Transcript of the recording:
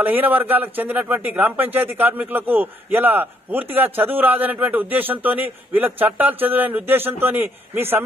బలహీన వర్గాలకు చెందినటువంటి గ్రామ పంచాయతీ కార్మికులకు ఇలా పూర్తిగా చదువు రాదనేటువంటి ఉద్దేశంతో, వీళ్ళకి చట్టాలు చదువులనే ఉద్దేశంతో మీ సమ్మె.